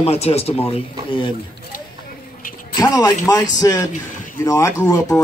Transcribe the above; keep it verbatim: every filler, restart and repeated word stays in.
My testimony, and kind of like Mike said, you know, I grew up around.